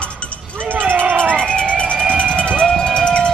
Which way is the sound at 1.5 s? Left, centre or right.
Centre.